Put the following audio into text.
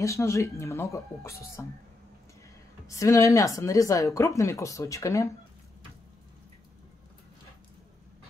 Конечно же, немного уксуса. Свиное мясо нарезаю крупными кусочками.